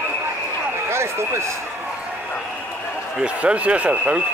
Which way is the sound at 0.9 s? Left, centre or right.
Right.